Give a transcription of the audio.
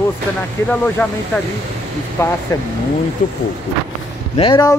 Rosca naquele alojamento ali, o espaço é muito pouco. Né, Heraldo?